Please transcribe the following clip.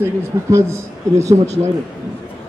Is because it is so much lighter.